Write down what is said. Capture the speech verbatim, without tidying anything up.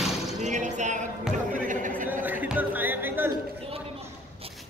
Hindi nga lang sa akin. Idol, sayang idol.